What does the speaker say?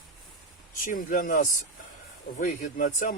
Чим для нас вигідна ця